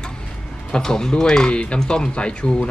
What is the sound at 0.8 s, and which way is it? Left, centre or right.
Speech, centre.